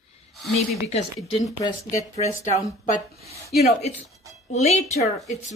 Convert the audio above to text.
Maybe because it didn't get pressed down, but you know, it's later, it's